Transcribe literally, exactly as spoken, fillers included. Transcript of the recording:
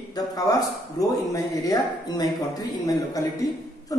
The flowers grow in my area, in my country, in my locality. So.